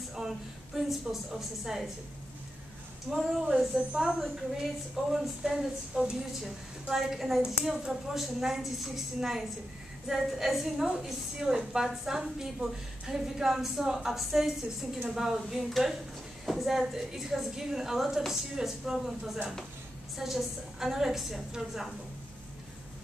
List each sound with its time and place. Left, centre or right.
0.2 s a woman's voice: centre
3.1 s a woman's voice: centre
3.7 s a woman's voice: centre
4.2 s a woman's voice: centre